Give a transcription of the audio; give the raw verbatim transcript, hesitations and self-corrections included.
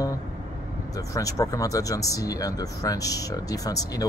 The French Procurement Agency and the French Defense Innovation.